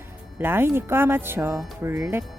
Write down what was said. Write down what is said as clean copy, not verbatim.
라인이 까맣죠. 블랙.